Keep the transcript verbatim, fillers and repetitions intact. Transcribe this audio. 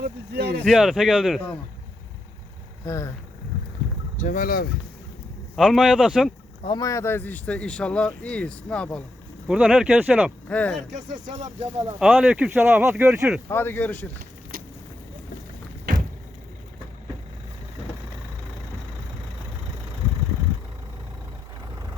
İyiyiz. Ziyarete geldiniz. Tamam. He. Cemal abi. Almanya'dasın. Almanya'dayız işte inşallah iyiyiz. Ne yapalım? Buradan herkese selam. He. Herkese selam Cemal abi. Aleyküm selam. Hadi görüşürüz. Hadi görüşürüz.